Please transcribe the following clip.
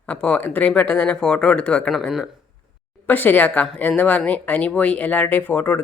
അപ്പോൾ എത്രയും പെട്ടെന്ന് തന്നെ ഫോട്ടോ എടുത്ത് വെക്കണം എന്ന്. ഇപ്പം ശരിയാക്കാം എന്ന് പറഞ്ഞ് അനി പോയി എല്ലാവരുടെയും ഫോട്ടോ.